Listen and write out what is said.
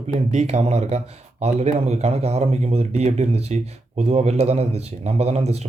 D காமனாக இருக்கா? Already நமக்கு கணக்கு ஆரம்பிக்கும் போது டி எப்படி இருந்துச்சு? பொதுவாக வெளில தானே இருந்துச்சு. நம்ம தானே அந்த ஸ்டெப்.